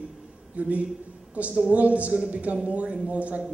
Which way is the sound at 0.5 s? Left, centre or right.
Right.